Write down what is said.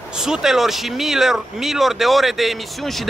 Sutelor și miilor de ore de emisiuni și de